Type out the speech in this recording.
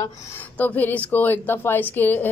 तो फिर इसको एक दफ़ा इसके।